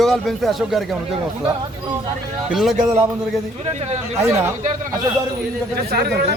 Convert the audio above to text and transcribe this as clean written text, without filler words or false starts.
ఉద్యోగాలు పెంచితే అశోక్ గారికి ఏమైనా ఉద్యోగం వస్తుందా? పిల్లలకి కదా లాభం జరిగేది. అయినా అశోక్ గారు ఈ రకంగా చేయొద్దంటే.